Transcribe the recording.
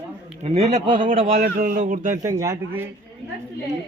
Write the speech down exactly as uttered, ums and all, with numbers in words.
నీళ్ళ కోసం కూడా వాలంటీర్ ఉండకూడదు అంటే ఇంకాటికి.